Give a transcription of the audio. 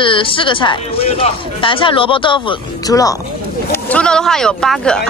是4个菜，白菜、萝卜、豆腐、猪肉。猪肉的话有8个。